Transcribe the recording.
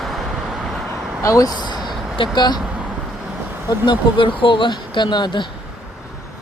А ось така одноповерхова Канада.